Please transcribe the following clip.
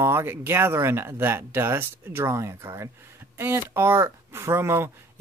Gathering that dust, drawing a card. And our promo.